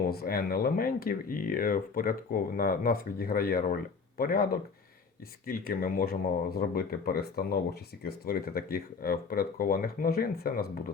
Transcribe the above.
З n елементів, і нас відіграє роль порядок. І скільки ми можемо зробити перестановок, чи скільки створити таких впорядкованих множин, це у нас буде.